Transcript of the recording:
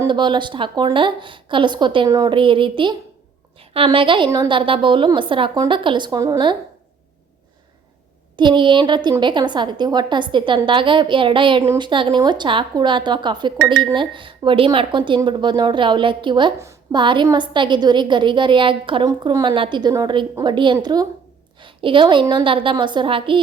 ಒಂದು ಬೌಲಷ್ಟು ಹಾಕ್ಕೊಂಡು ಕಲಸ್ಕೊತೇನೆ ನೋಡ್ರಿ ಈ ರೀತಿ. ಆಮ್ಯಾಗ ಇನ್ನೊಂದು ಅರ್ಧ ಬೌಲು ಮೊಸರು ಹಾಕ್ಕೊಂಡು ಕಲಸ್ಕೊಳ್ಳೋಣ. ಏನರ ತಿನ್ಬೇಕು ಅನ್ಸಾತೈತಿ, ಹೊಟ್ಟೆ ಹಸ್ತೈತಿ ಅಂದಾಗ 2 ನಿಮಿಷದಾಗ ನೀವು ಚಹಾ ಕೂಡ ಅಥವಾ ಕಾಫಿ ಕೂಡ ಇದನ್ನ ವಡಿ ಮಾಡ್ಕೊಂಡು ತಿನ್ಬಿಡ್ಬೋದು ನೋಡ್ರಿ. ಅವಲಕ್ಕಿವ ಭಾರಿ ಮಸ್ತಾಗಿದ್ವು ರೀ, ಗರಿ ಗರಿಯಾಗಿ ಕರುಮ್ ಕುರುಮ್ ಅನ್ನತ್ತಿದ್ವು ನೋಡ್ರಿ ವಡಿ ಅಂತೂ. ಈಗ ಇನ್ನೊಂದು ಅರ್ಧ ಮೊಸರು ಹಾಕಿ.